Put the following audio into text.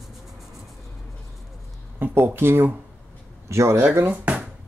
Um pouquinho de orégano.